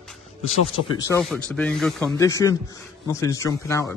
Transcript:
The soft top itself looks to be in good condition. Nothing's jumping out at